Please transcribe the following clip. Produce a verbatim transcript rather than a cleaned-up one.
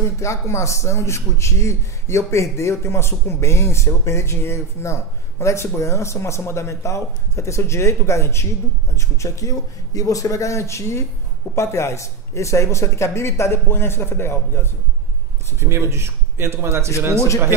Entrar com uma ação, discutir e eu perder, eu tenho uma sucumbência, eu vou perder dinheiro. Não. Mandado de segurança, uma ação mandamental, você vai ter seu direito garantido a discutir aquilo e você vai garantir o para trás. Esse aí você vai ter que habilitar depois na Receita Federal do Brasil. Primeiro entra com mandado de segurança para